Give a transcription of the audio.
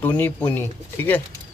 टुनी पुनी, ठीक है।